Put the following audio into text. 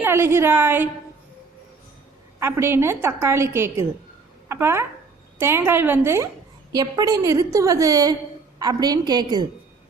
அழுகிறாய் அப்படின்னு தக்காளி கேட்குது. அப்போ தேங்காய் வந்து எப்படி நிறுத்துவது அப்படின்னு கேட்குது.